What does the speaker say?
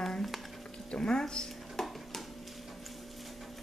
Un poquito más.